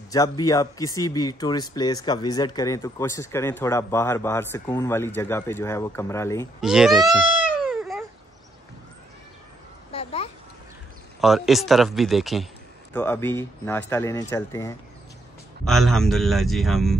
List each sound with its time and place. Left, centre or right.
0.1 s speech: centre
6.6 s a man's voice: centre
7.7 s cat: centre
9.9 s a sound: left
11.1 s a man's voice: centre